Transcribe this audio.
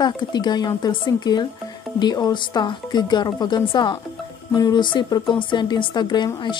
Ketiga yang tersingkir di All Star Gegar Vaganza. Menerusi perkongsian di Instagram,